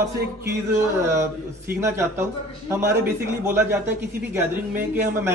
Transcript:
आपसे एक चीज़ सीखना चाहता हूँ। हमारे बेसिकली बोला जाता है किसी भी गैदरिंग में कि हम।